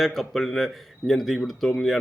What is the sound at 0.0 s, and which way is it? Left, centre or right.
A man's voice, centre.